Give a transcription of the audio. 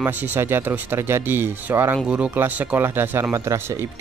Masih saja terus terjadi. Seorang guru kelas sekolah dasar Madrasah.